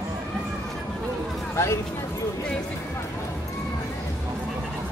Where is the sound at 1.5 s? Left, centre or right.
Left.